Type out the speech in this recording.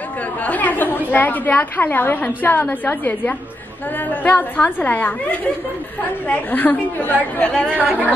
来给大家看两位很漂亮的小姐姐，来来来，不要藏起来呀！藏起来，跟你玩。来来来。